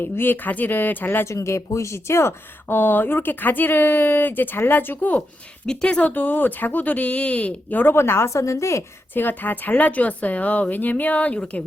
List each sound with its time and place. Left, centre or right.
0.0 s speech: left
1.2 s speech: left
5.6 s speech: centre
6.0 s a woman's voice: left
7.9 s a woman's voice: left
9.1 s a woman's voice: left